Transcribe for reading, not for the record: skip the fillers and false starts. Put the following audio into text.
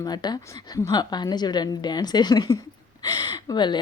అనమాట. మా అన్న చూడండి డ్యాన్స్ భలే.